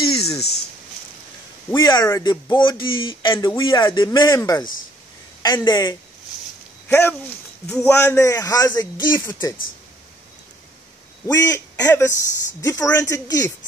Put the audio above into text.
Jesus. We are the body and we are the members. And everyone has a gift. We have a different gift.